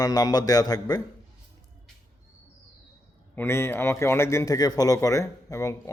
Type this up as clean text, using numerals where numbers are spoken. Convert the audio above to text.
Number দেওয়া থাকবে। উনি আমাকে অনেক দিন থেকে ফলো করে এবং।